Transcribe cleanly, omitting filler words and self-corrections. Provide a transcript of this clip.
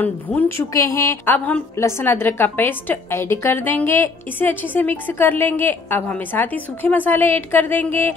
भून चुके हैं। अब हम लहसुन अदरक का पेस्ट ऐड कर देंगे। इसे अच्छे से मिक्स कर लेंगे। अब हमें साथ ही सूखे मसाले ऐड कर देंगे।